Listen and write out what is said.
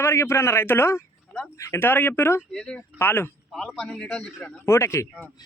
ఎంతవరకు చెప్పారు అన్న రైతులు? ఎంతవరకు చెప్పారు పాలు? పాలు 12 లీటర్లు చెప్పారు. పూటకి.